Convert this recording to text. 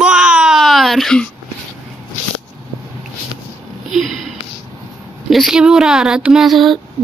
बार इसके भी उड़ा आ रहा है, तो मैं ऐसा।